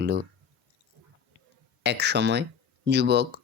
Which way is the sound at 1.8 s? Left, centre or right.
Centre.